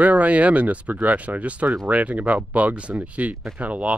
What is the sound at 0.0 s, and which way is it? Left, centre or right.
Speech, right.